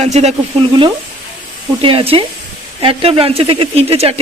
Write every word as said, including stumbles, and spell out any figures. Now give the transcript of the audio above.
ব্রাঞ্চে দেখো ফুলগুলো ফুটে আছে, একটা ব্রাঞ্চে থেকে তিনটে চারটে।